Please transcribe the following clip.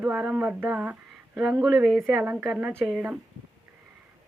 ద్వారం వద్ద రంగులు వేసి అలంకరణ చేయడం.